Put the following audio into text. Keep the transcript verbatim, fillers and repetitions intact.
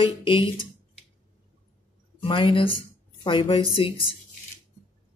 Eight minus five by six.